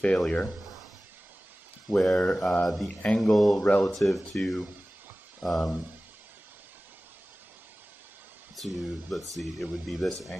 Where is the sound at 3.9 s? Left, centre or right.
Centre.